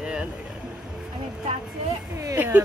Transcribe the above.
Yeah, they're done. I mean, that's it. Yeah.